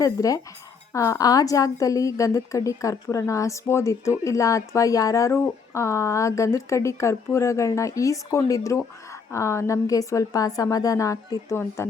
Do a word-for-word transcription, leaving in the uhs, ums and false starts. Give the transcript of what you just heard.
ಮಾಡಿದ್ರೆ ಆ ಜಾಗದಲ್ಲಿ ಗಂಧದ ಕಡ್ಡಿ ಕರ್ಪೂರನ ಹಚ್ಬೋದಿತ್ತು. ಇಲ್ಲ ಅಥವಾ ಯಾರಾದ್ರು ಆ ಗಂಧದ ಕಡ್ಡಿ ಕರ್ಪೂರಗಳನ್ನ ಈಸ್ಕೊಂಡಿದ್ರು ನಮಗೆ ಸ್ವಲ್ಪ ಸಮಾಧಾನ ಆಗ್ತಿತ್ತು ಅಂತ.